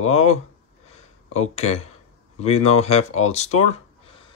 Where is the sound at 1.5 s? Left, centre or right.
Left.